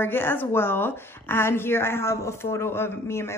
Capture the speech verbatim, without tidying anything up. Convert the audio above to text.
Target as well. And here I have a photo of me and my